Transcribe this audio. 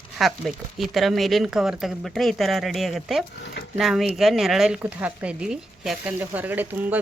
ಹಾಕಬೇಕು. ಈ ಥರ ಮೇಲಿನ ಕವರ್ ತೆಗೆದ್ಬಿಟ್ರೆ ಈ ಥರ ರೆಡಿ ಆಗುತ್ತೆ. ನಾವೀಗ ನೆರಳಲ್ಲಿ ಕೂತು ಹಾಕ್ತಾಯಿದ್ದೀವಿ, ಯಾಕಂದರೆ ಹೊರಗಡೆ ತುಂಬ.